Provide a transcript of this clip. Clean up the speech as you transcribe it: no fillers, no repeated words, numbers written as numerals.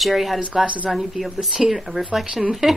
Jerry had his glasses on, you'd be able to see a reflection.